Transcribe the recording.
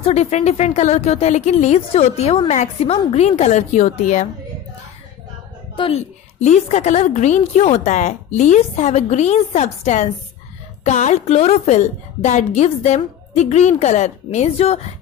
तो different different colour के होते हैं, लेकिन लीव्स जो होती है वो maximum green colour की होती है। तो लीव्स का कलर ग्रीन क्यों होता है? Leaves have a green substance called chlorophyll that gives them the green colour. Means जो